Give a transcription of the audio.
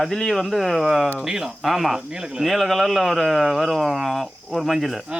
அதுலேயும் வந்து நீலம். ஆமாம், நீல கலரில் ஒரு வரும் ஒரு மஞ்சள்.